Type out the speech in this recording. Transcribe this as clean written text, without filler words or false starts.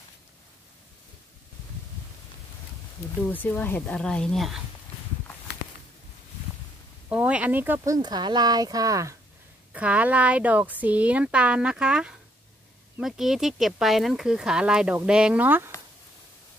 ดูซิว่าเห็ดอะไรเนี่ย โอ้ยอันนี้ก็พึ่งขาลายค่ะ ขาลายดอกสีน้ำตาลนะคะ เมื่อกี้ที่เก็บไปนั้นคือขาลายดอกแดงเนาะ